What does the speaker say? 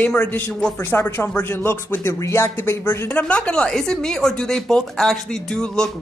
Gamer Edition War for Cybertron version looks with the Reactivate version. And I'm not gonna lie, is it me or do they both actually do look